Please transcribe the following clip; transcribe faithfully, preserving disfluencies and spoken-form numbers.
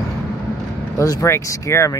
Those brakes scare me.